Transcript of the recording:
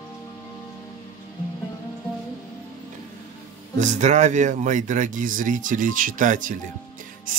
Здравия, мои дорогие зрители и читатели!